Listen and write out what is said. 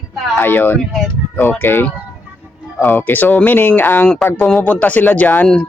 Ayun. Per head. Okay. Okay. So meaning ang pag pumupunta sila diyan,